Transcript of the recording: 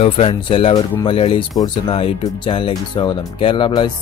Hello friends, എല്ലാവർക്കും Malayali sports എന്ന YouTube ചാനലിലേക്ക് സ്വാഗതം. കേരള ബ്ലാസ്റ്റേഴ്സ്.